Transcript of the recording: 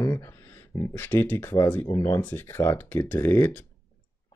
Steht die quasi um 90 Grad gedreht.